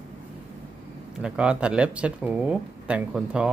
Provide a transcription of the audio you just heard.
แล้วก็ตัดเล็บเช็ดหูแต่งขนท้อง